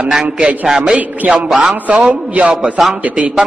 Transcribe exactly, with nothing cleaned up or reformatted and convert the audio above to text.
ណង្កេឆាមិ ខ្ញុំព្រះអង្គសូមយកព្រះសង្ឃជាទីពឹង។